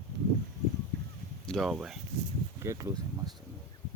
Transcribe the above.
જો ભાઈ, કેટલું છે મસ્ત.